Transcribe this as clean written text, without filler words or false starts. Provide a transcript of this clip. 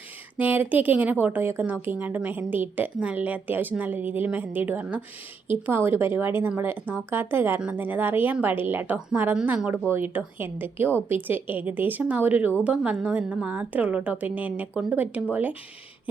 നേരത്തെയൊക്കെ ഇങ്ങനെ ഫോട്ടോയൊക്കെ നോക്കിയും കണ്ട് മെഹന്തി ഇട്ട് നല്ല അത്യാവശ്യം നല്ല രീതിയിൽ മെഹന്തി ഇടുമായിരുന്നു. ഇപ്പോൾ ആ ഒരു പരിപാടി നമ്മൾ നോക്കാത്ത കാരണം തന്നെ അതറിയാൻ പാടില്ല കേട്ടോ. മറന്നങ്ങോട്ട് പോയിട്ടോ. എന്തൊക്കെയോ ഒപ്പിച്ച് ഏകദേശം ആ ഒരു രൂപം വന്നു എന്ന് മാത്രമേ ഉള്ളൂ കേട്ടോ. പിന്നെ എന്നെക്കൊണ്ട് പറ്റും പോലെ.